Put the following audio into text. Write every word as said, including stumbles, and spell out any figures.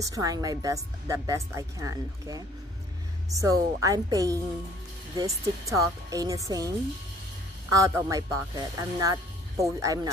Trying my best, the best I can, okay? So I'm paying this TikTok anything out of my pocket. I'm not I'm not.